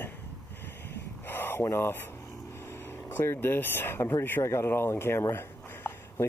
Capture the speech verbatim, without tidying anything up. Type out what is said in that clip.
Went off. Cleared this. I'm pretty sure I got it all on camera. At least.